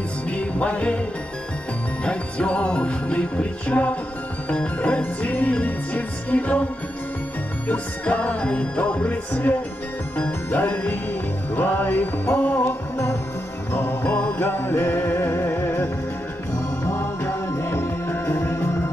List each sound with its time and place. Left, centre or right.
0.3 s music: left
2.0 s music: left
7.6 s music: left
12.9 s music: left
14.0 s music: left
14.4 s music: left
16.8 s music: left
18.4 s music: left